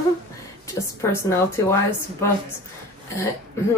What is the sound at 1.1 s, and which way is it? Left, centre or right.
Speech, centre.